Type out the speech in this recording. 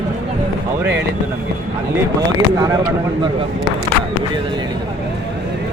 ಅವರೇ ಹೇಳಿದ್ದು ನಮಗೆ, ಅಲ್ಲಿ ಹೋಗಿ ಸ್ನಾನ ಮಾಡ್ಕೊಂಡು ಬರಬೇಕು ಅಂತ ವಿಡಿಯೋದಲ್ಲಿ ಹೇಳಿದ್ರು.